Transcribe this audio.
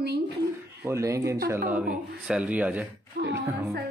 नहीं की। वो लेंगे इंशाल्लाह, अभी सैलरी आ जाए। हाँ।